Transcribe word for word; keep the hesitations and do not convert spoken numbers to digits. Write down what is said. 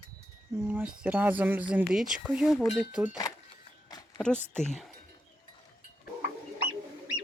Ось разом з індичкою буде тут рости.